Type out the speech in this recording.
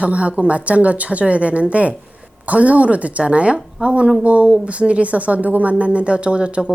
정하고 맞장구 쳐줘야 되는데 건성으로 듣잖아요. 아, 오늘 뭐 무슨 일이 있어서 누구 만났는데 어쩌고 저쩌고.